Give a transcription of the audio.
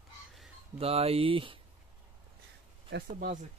Daí, essa base aqui.